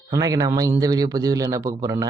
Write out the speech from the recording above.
அன்றைக்கி நம்ம இந்த வீடியோ பதிவில் என்ன பார்க்க போகிறோன்னா,